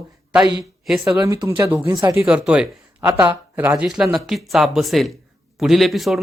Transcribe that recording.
ताई, हे सगळं मी तुमच्या दोघींसाठी करतोय. आता राजेशला नक्कीच चाप बसेल. पुढील एपिसोड.